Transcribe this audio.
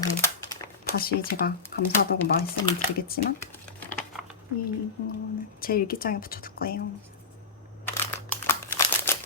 다시 제가 감사하다고 말씀을 드리겠지만 이거는 제 일기장에 붙여둘 거예요.